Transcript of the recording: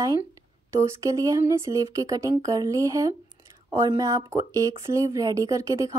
तो उसके लिए हमने स्लीव की कटिंग कर ली है और मैं आपको एक स्लीव रेडी करके दिखाऊँ।